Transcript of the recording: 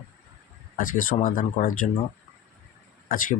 আজকে সমাধান করার জন্য আজকে।